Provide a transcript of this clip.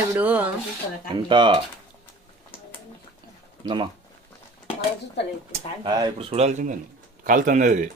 ఇప్పుడు ఎంత ఉందమ్మా? ఇప్పుడు చూడాల్సిందే, కాలుతుంది అది.